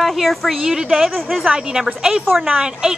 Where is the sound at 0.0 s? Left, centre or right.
Centre.